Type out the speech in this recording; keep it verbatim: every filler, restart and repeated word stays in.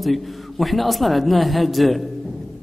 وحنا أصلا عندنا هاد.